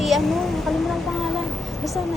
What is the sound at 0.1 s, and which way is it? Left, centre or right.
Vehicle, centre.